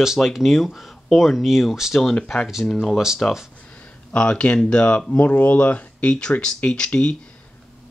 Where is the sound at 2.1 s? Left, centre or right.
Centre.